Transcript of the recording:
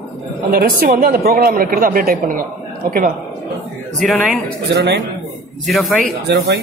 அந்த ரெஸ்ட் வந்து அந்த ப்ரோக்ராம் இருக்கிறத அப்படியே டைப் பண்ணுங்க, ஓகேவா? 09 09 05 05.